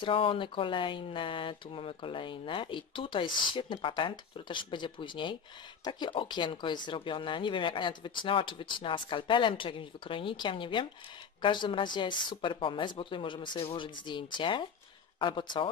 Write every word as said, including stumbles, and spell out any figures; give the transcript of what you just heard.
Strony kolejne, tu mamy kolejne i tutaj jest świetny patent, który też będzie później. Takie okienko jest zrobione, nie wiem, jak Ania to wycinała, czy wycinała skalpelem, czy jakimś wykrojnikiem, nie wiem. W każdym razie jest super pomysł, bo tutaj możemy sobie włożyć zdjęcie albo coś.